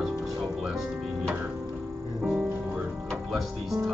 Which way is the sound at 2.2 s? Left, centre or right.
Centre.